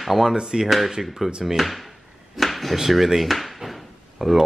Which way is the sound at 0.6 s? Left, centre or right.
Centre.